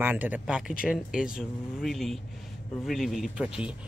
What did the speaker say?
The packaging is really, really, really pretty.